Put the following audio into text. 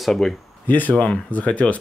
Собой. Если вам захотелось